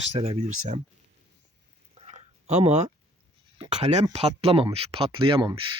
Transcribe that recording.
Gösterebilirsem. Ama kalem patlamamış, patlayamamış.